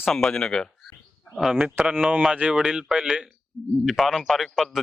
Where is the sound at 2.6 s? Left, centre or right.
Centre.